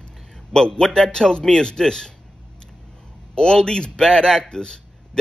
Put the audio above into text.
But what that tells me is this. All these bad actors